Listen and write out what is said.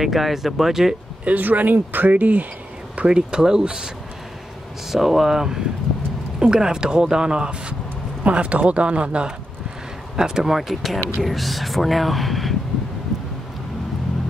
Hey guys, the budget is running pretty close. So I'm gonna have to hold on off. I'm gonna have to hold on the aftermarket cam gears for now.